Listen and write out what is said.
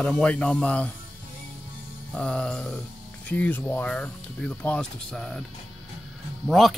I'm waiting on my fuse wire to do the positive side. I'm rocking.